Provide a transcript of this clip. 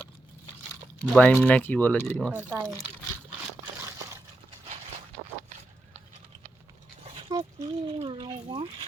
বাইম না কি বলে যে মাছ। কি মাছ?